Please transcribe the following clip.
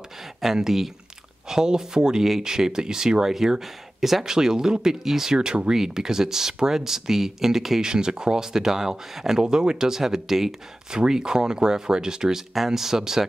And the Hull 48 shape that you see right here is actually a little bit easier to read because it spreads the indications across the dial, and although it does have a date, three chronograph registers, and subsection